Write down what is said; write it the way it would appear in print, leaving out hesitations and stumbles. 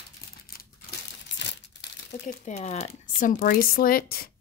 Look at that. Some bracelet.